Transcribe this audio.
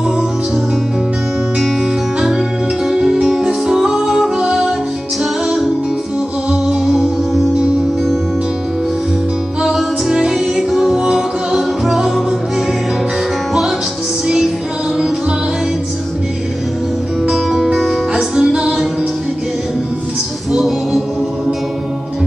And before I turn for home, I'll take a walk on Cromer Pier, watch the seafront lights appear as the night begins to fall.